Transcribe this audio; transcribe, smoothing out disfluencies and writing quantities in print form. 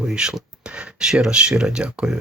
Вийшло. Ще раз щиро дякую.